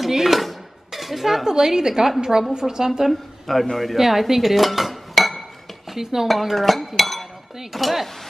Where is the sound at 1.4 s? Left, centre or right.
Centre.